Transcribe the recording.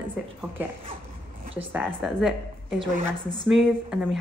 Zipped pocket just there. So that zip is really nice and smooth. And then we